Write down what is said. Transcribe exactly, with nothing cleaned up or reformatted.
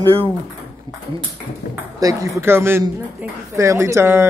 New. Thank you for coming. No, thank you for Family time.